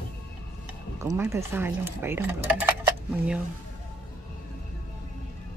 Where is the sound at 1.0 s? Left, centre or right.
Centre.